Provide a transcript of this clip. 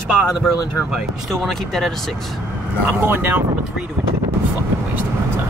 Spot on the Berlin Turnpike. You still want to keep that at a 6? Nah. I'm going down from a 3 to a 2. Fucking waste of my time.